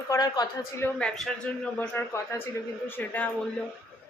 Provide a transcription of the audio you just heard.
করার কথা ছিল, ব্যবসার জন্য বসার কথা ছিল, কিন্তু সেটা বললো।